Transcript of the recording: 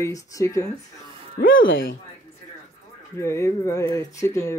Raise chickens. Really? Yeah, everybody has chicken.